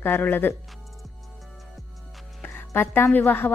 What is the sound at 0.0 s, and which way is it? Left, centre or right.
Speech, left.